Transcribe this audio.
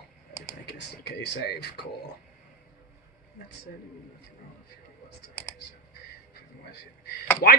I guess, okay, save, cool. That said, nothing wrong. Why